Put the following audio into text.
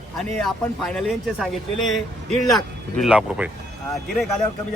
आणि आपण फायनल यांचे सांगितलेले 1.5 लाख. 1.5 लाख रुपये. गिरेक आल्यावर कमी.